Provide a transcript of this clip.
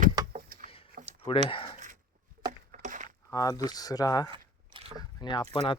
पुढे हा दुसरा आणि आपण.